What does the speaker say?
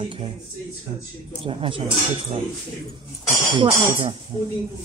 开，这样按下来推出来，它就可以脱掉。